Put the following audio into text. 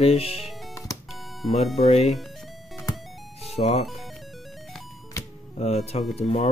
Mudbray, Sock, Togedemaru.